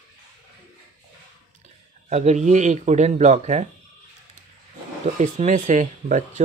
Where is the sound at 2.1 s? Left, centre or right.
Right.